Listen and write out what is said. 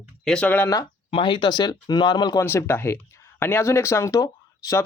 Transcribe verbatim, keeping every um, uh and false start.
हे सगळ्यांना माहीत असेल, नॉर्मल कॉन्सेप्ट आहे. आणि अजून एक सांगतो. सब.